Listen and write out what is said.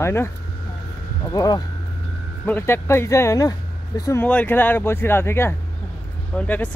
होइन। अब मलाई ट्याक्कै चाहिँ होइन यसो मोबाइल खेलाएर बसिरहेको थिएँ क्या, अनि ट्याक्कै।